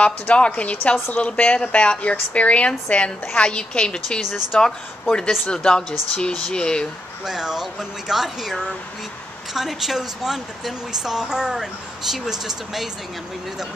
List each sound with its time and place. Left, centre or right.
0.0 s speech: left
7.2 s speech: centre